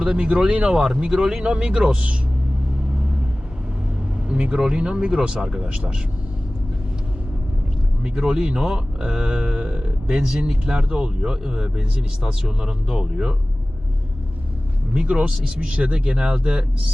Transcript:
Burada Migrolino var. Migrolino, Migros. Migrolino, Migros arkadaşlar. Migrolino benzinliklerde oluyor. Benzin istasyonlarında oluyor. Migros İsviçre'de genelde